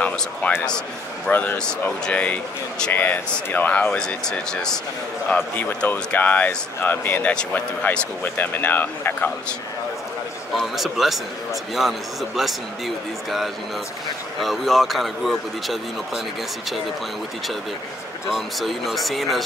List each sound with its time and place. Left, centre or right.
0.4 s a man's voice: centre
1.6 s a man's voice: centre
5.3 s speech: left
10.5 s a man's voice: centre
18.3 s a man's voice: centre